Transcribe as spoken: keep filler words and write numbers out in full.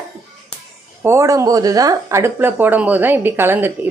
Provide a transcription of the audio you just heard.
போடும்போது தான், அடுப்பில் போடும்போது தான் இப்படி கலந்துட்டு.